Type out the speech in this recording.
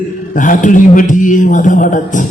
হাতুড়ি ফাটিয়ে মাথা ফাটাচ্ছে।